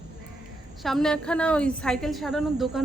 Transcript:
সামনে একখানা ওই সাইকেল সারানোর দোকান।